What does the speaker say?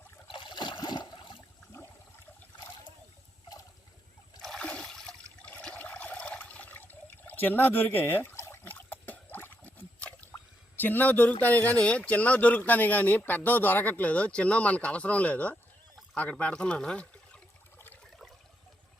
చిన్న దొరికాయి, చిన్నవి దొరుకుతాయి కానీ, చిన్నవి దొరుకుతాయి కానీ పెద్దవి దొరకట్లేదు. చిన్నవి మనకు అవసరం లేదు. అక్కడ పెడుతున్నాను.